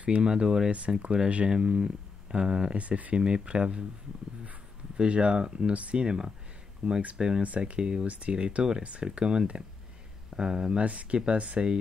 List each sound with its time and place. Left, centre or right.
0.0 s speech: right
0.7 s speech: right
2.7 s speech: right
3.2 s speech: centre
4.9 s speech: right
6.0 s speech: centre
7.4 s speech: right
7.7 s speech: right
10.8 s speech: right